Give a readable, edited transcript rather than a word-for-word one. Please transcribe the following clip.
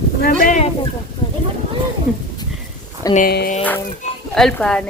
અને અલ્પા.